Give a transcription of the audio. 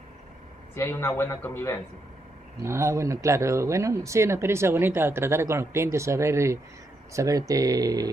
Sí hay una buena convivencia. Ah, bueno, claro. Bueno, sí, una experiencia bonita tratar con los clientes, saberte.